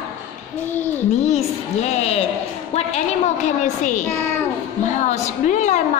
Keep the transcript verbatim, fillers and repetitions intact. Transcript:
Knee. Knees, yes. What animal can you see? Mouse. Mouse. Do you like